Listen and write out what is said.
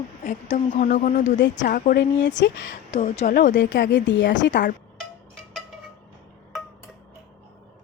একদম ঘন ঘন দুধের চা করে নিয়েছি। তো চলো ওদেরকে আগে দিয়ে আসি, তারপর।